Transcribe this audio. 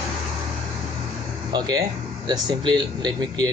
Okay, just simply let me create.